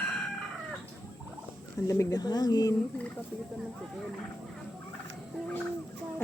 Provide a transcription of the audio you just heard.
Ang lamig ng hangin.